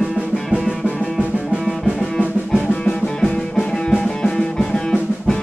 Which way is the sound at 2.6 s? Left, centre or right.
Left.